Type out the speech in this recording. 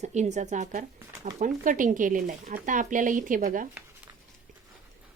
इंचाचा आकार आपण कटिंग केलेला आहे. आता आपल्याला इथे बघा.